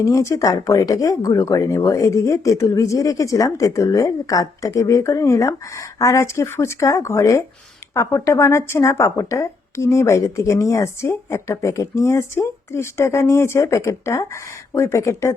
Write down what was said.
নিয়েছি, তারপর এটাকে গুঁড়ো করে নেব। এদিকে তেঁতুল ভিজিয়ে রেখেছিলাম, তেঁতুলের কাতটাকে বের করে নিলাম। আর আজকে ফুচকা ঘরে পাঁপড়টা বানাচ্ছি না, পাঁপড়টা কিনে বাইরে থেকে নিয়ে আসছি। একটা প্যাকেট নিয়ে আসছি, 30 টাকা নিয়েছে প্যাকেটটা। ওই প্যাকেটটা।